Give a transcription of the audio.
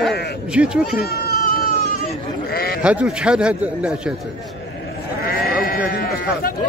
جيت بكري. هادو شحال هاد النعشات؟ 37.